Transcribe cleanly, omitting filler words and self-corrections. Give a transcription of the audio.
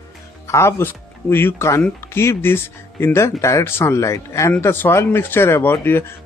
आप you can keep this in the direct sunlight and the soil mixture about.